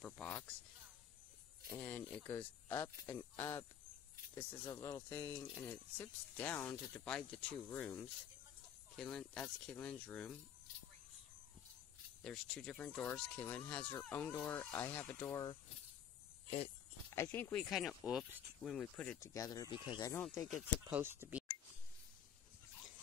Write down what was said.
Box, and it goes up and up. This is a little thing, and it zips down to divide the two rooms. Kaylin, that's Kaylin's room. There's two different doors. Kaylin has her own door. I have a door. I think we kind of oopsed when we put it together because I don't think it's supposed to be.